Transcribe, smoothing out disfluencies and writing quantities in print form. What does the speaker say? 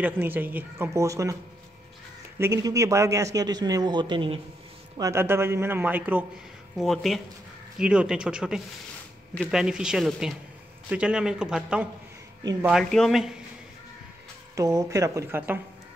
रखनी चाहिए कंपोस्ट को ना, लेकिन क्योंकि ये बायोगैस की है तो इसमें वो होते नहीं हैं, अदरवाइज इसमें ना माइक्रो वो होते हैं, कीड़े होते हैं छोटे छोटे जो बेनिफिशियल होते हैं। तो चलिए मैं इसको भरता हूँ इन बाल्टियों में, तो फिर आपको दिखाता हूँ।